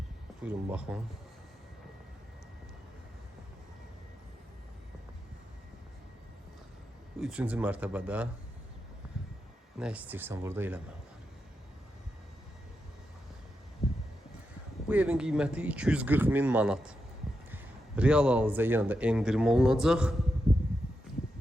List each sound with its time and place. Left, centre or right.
0.4 s a man's voice: centre
7.2 s a man's voice: centre
9.7 s speech: centre
13.8 s a sound: centre
14.8 s a man's voice: centre